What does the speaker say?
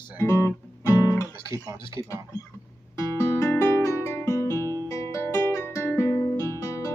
Just keep on, just keep on.